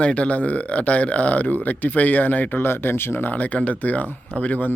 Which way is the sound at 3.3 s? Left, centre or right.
Left.